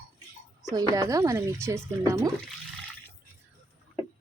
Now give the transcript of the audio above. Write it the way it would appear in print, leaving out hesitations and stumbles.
So ఇలాగా మనం mix చేసుకుందాము.